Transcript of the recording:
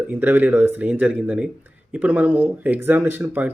ఇంద్రవెల్లిలో అసలు ఏం జరిగిందని. ఇప్పుడు మనము ఎగ్జామినేషన్ పాయింట్.